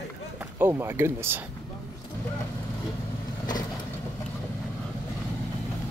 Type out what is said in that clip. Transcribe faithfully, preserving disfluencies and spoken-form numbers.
Oh my goodness.